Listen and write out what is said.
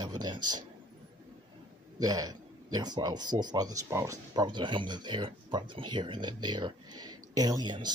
Evidence that their forefathers brought them here, and that they are aliens.